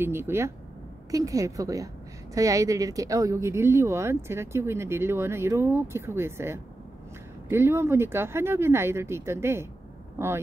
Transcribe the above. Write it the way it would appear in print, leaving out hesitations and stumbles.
이고요. 핑크 엘프고요. 저희 아이들 이렇게 여기 릴리원, 제가 키우고 있는 릴리원은 이렇게 크고 있어요. 릴리원 보니까 환엽인 아이들도 있던데.